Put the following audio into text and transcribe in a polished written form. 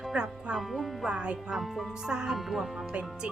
ปรับความวุ่นวายความฟุ้งซ่านรวมมาเป็นจิต